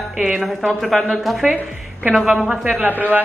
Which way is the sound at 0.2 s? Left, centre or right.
Centre.